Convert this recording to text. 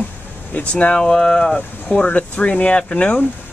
It's now 2:45 in the afternoon.